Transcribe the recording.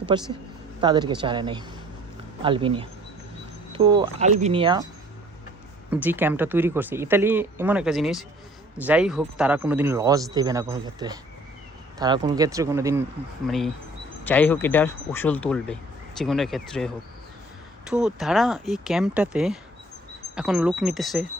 পারছে তাদেরকে ছাড়ে নেই আলবেনিয়া। তো আলবেনিয়া যে ক্যাম্পটা তৈরি করছে, ইতালি এমন একটা জিনিস, যাই হোক তারা কোনো দিন লস দেবে না কোনো ক্ষেত্রে, তারা কোনো ক্ষেত্রে কোনো দিন মানে যাই হোক এটার উসুল তুলবে যে কোনো ক্ষেত্রে হোক। তো তারা এই ক্যাম্পটাতে এখন লোক নিতেছে।